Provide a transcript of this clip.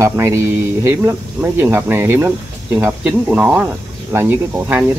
Hợp này thì hiếm lắm, mấy trường hợp này hiếm lắm. Trường hợp chính của nó là như cái cổ than như thế.